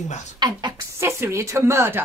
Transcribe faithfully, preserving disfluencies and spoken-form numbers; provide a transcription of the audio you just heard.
That? An accessory to murder.